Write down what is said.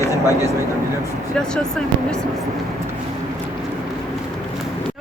Gezin, ben gezmeye gidiyorum, biliyor musunuz? Biraz çalışsan yapabilirsin aslında.